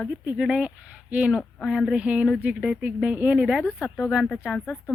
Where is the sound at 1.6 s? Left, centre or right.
Centre.